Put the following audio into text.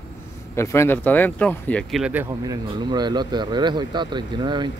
El fender está adentro y aquí les dejo, miren el número de lote de regreso, ahí está, 3920.